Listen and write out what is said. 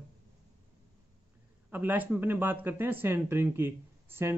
अब लास्ट में अपने बात करते हैं सेंटरिंग की।